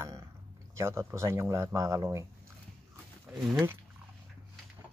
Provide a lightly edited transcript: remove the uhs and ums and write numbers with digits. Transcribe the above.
Shoutout po sa inyong lahat mga kalungi. Init.